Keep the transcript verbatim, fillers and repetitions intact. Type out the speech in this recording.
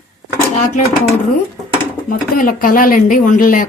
Chocolate powder మొత్తం ఇలా కలాలండి, ఉండలేక.